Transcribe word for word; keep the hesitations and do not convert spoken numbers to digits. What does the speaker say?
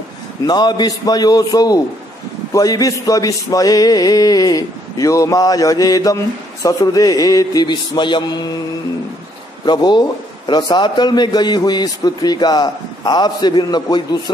न विस्मयोसौ त्वयि विश्व विस्मये यो मायेदं ससृदेति विस्मयम। प्रभो, रसातल में गई हुई इस पृथ्वी का आपसे भिन्न कोई दूसरा।